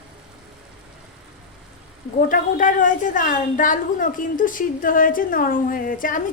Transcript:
গোটা গোটা রয়েছে ডালগুলো, কিন্তু সিদ্ধ হয়েছে, নরম হয়ে গেছে। আমি।